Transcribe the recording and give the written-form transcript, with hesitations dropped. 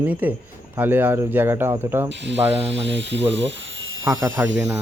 নিতে, তাহলে আর জায়গাটা অতটা মানে কি বলবো ফাঁকা থাকবে না।